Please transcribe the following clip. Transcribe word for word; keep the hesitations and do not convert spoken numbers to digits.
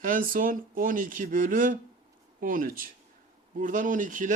En son on iki bölü on üç. Buradan on iki ile